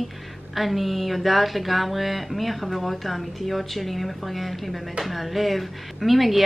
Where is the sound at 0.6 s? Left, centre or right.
Centre.